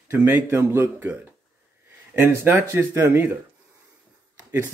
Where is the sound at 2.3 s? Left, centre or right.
Right.